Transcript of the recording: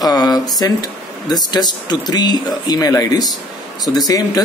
sent this test to three email IDs. So the same test.